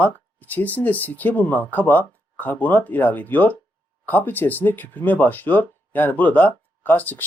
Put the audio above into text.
İçerisinde sirke bulunan kaba karbonat ilave ediyor. Kap içerisinde köpürmeye başlıyor. Yani burada gaz çıkışı.